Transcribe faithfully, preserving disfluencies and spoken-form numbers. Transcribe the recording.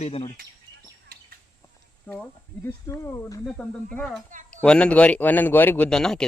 ಇದೆ ನೋಡಿ. ಸೊ ಇದಿಷ್ಟು ನಿನ್ನೆ ತಂದಂತಹ. ಒಂದೊಂದು ಗೋರಿ ಒಂದೊಂದು ಗೋರಿ ಗುದ್ದನ್ನು ಹಾಕಿದ್ದಾರೆ.